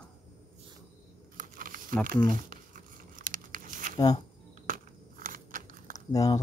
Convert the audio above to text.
나쁜 놈. 야, 내가 하나.